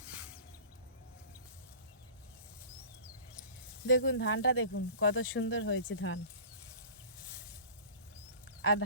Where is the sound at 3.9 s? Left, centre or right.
Left.